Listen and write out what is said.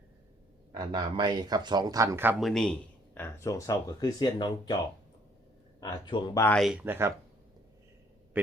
หน้าใหม่ครับสองท่านครับมื้อนี้ ช่วงเช้าก็คือเซียนหนองจอก ช่วงบ่ายนะครับ